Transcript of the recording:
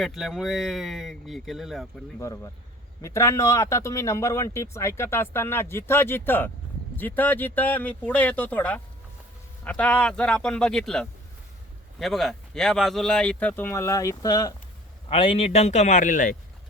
भेटल्यामुळे हे केलेलं आहे आपण, नाही? बरोबर. मित्रांनो, आता तुम्ही नंबर 1 टिप्स ऐकत असताना जिथं जिथं जिथं जिथं मी पुढे येतो थोडा. आता जर आपण बघितलं, हे बघा, या बाजूला इथं तुम्हाला इथं अळीनी डंक मारलेला आहे.